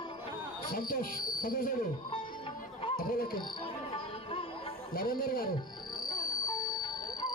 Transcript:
సంతోష్ గారు, అపోలోకి నరేందర్ గారు.